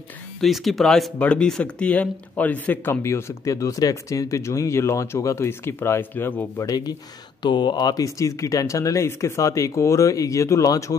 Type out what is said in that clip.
तो इसकी प्राइस बढ़ भी सकती है और इससे कम भी हो सकती है। दूसरे एक्सचेंज पे जो ही ये लॉन्च होगा तो इसकी प्राइस जो है वो बढ़ेगी, तो आप इस चीज़ की टेंशन न लें। इसके साथ एक और ये तो लॉन्च हो।